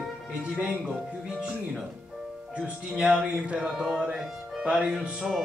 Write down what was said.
E ti vengo più vicino. Giustiniano imperatore pare un sole.